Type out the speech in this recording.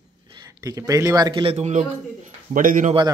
ठीक है, पहली बार के लिए तुम लोग बड़े दिनों बाद.